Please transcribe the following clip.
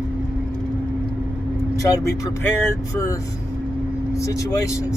Try to be prepared for situations.